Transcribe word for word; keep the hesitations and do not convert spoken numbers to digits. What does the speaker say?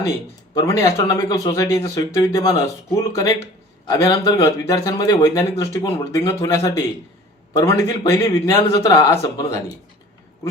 आणि Parbhani astronomical society यांच्या संयुक्त विद्यमानं स्कूल कनेक्ट अभियानांतर्गत विद्यार्थ्यांमध्ये वैज्ञानिक दृष्टिकोन वृद्धिंगत होण्यासाठी परभणीतील पहिली विज्ञान जत्रा आज संपन्न झाली.